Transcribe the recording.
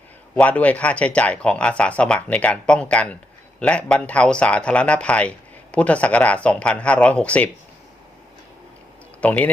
ว่าด้วยค่าใช้จ่ายของอาสาสมัครในการป้องกัน และบรรเทาสาธารณภัย พุทธศักราช 2560 ตรงนี้